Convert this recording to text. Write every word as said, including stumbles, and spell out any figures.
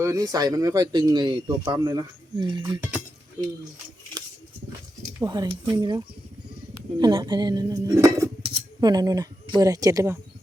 ออนี่ใส่มันไม่ค่อยตึงไงตัวปั๊มเลยนะ อืม อืม ว่าอะไรไม่มีแล้ว อันนั้นอันนั้นอันนั้นอันนั้นนู่นน่ะนู่นน่ะเบอร์อะไรเจ็ดหรือเปล่า?